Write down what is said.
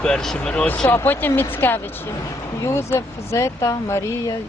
Першому році. Все, а потім Міцкевичі. Юзеф, Зита, Марія.